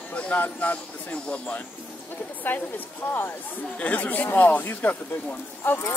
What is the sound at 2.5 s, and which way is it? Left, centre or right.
Speech, left.